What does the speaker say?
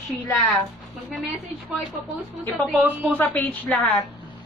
Sheila. Magme-message po, ipopost po sa Ipopost po sa page lahat.